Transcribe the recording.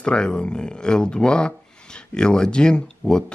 Настраиваемые L2, L1, вот.